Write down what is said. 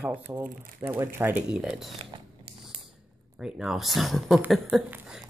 Household that would try to eat it right now. So.